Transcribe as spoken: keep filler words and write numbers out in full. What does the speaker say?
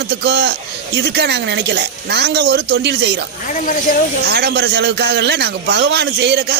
இதுக்கோ இதுக்கா நாங்கள் நினைக்கல. நாங்கள் ஒரு தொண்டில் செய்கிறோம். ஆடம்பர செலவு ஆடம்பர செலவுக்காக இல்லை, நாங்கள் பகவான் செய்கிறக்காக.